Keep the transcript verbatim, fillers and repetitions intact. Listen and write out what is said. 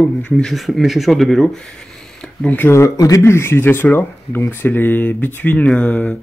Mes chaussures, mes chaussures de vélo. Donc euh, au début j'utilisais ceux-là, donc c'est les B'Twin. Euh,